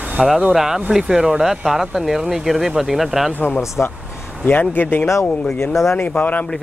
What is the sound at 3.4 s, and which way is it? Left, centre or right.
Speech, left.